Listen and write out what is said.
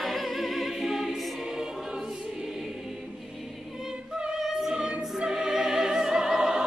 From singing in prison.